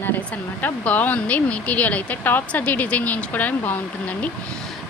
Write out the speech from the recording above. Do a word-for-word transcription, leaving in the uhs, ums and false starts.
NRIs అనమాట. బాగుంది material అయితే. టాప్స్ అది డిజైన్ చేయించుకోవడానికి బాగుంటుందండి.